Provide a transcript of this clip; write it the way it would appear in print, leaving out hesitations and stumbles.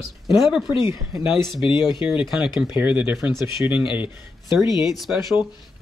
And I have a pretty nice video here to kind of compare the difference of shooting a 38 special